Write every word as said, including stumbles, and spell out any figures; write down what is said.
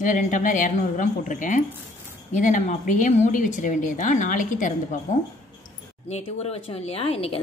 இதில் ரெண்டு டம்ளர் இரநூறு கிராம் போட்டிருக்கேன். இதை நம்ம அப்படியே மூடி வச்சிட வேண்டியதுதான். நாளைக்கு திறந்து பார்ப்போம். நேற்று ஊற வச்சோம் இல்லையா, இன்றைக்கி.